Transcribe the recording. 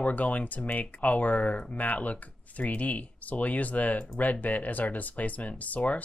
We're going to make our matte look 3D. So we'll use the red bit as our displacement source.